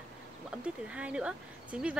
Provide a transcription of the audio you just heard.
Một âm tiết thứ hai nữa. Chính vì vậy.